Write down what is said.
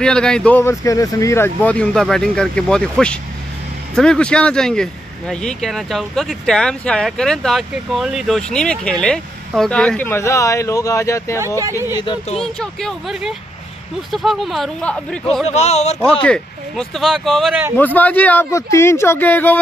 लगाई, 2 ओवर्स खेले। समीर आज बहुत ही उम्दा बैटिंग करके बहुत ही खुश। समीर कुछ कहना चाहेंगे? मैं यही कहना चाहूँगा कि टाइम से आया करें ताकि कौन रोशनी में खेले, ताकि मजा आए। लोग आ जाते हैं वॉक के लिए इधर। तो 3 चौके ओवर के मुस्तफ़ा को मारूंगा अब record. Mustafa over. Okay Mustafa को ओवर है। मुस्तफ़ा जी आपको 3 चौके 1 ओवर।